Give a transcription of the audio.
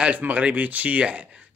1000 مغربي تشيع.